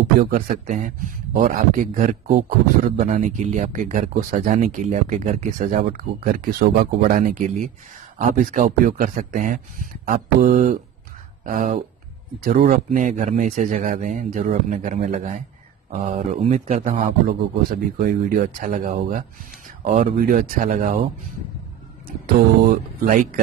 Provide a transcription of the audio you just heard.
उपयोग कर सकते हैं और आपके घर को खूबसूरत बनाने के लिए, आपके घर को सजाने के लिए, आपके घर की सजावट को, घर की शोभा को बढ़ाने के लिए आप इसका उपयोग कर सकते हैं। आप ज़रूर अपने घर में इसे जगह दें, ज़रूर अपने घर में लगाएं। और उम्मीद करता हूं आप लोगों को सभी को ये वीडियो अच्छा लगा होगा। और वीडियो अच्छा लगा हो तो लाइक।